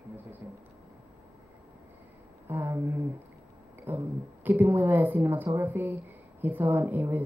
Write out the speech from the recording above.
En esa escena. Keeping with the cinematography, he thought it was.